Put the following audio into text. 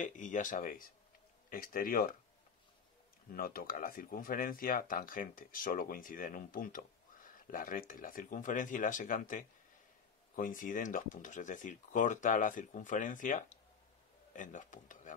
Y ya sabéis, exterior no toca la circunferencia, tangente solo coincide en un punto la recta y la circunferencia, y la secante coincide en dos puntos, es decir, corta la circunferencia en dos puntos, ¿de